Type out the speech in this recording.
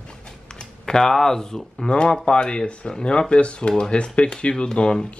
Caso não apareça nenhuma pessoa, respectivo dono.